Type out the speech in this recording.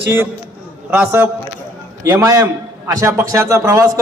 Rasap, MIM अशा पक्षाचा प्रवास.